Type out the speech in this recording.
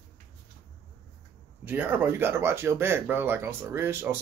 G Herbo, you gotta watch your back, bro. Like on some rich, on